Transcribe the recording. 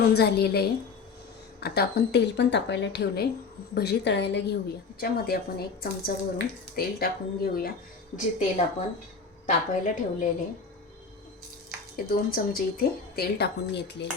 झालेलं आहे. आता आपण तेल पण तापायला ठेवले, भजी तळायला घेऊया. त्याच्यामध्ये आपण एक चमचा भरून तेल टाकून घेऊया. जे तेल आपण तापायला ठेवलेले ते 2 चमचे इथे तेल टाकून घेतलेले.